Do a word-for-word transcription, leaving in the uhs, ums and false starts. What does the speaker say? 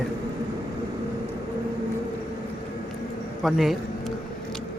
วันนี้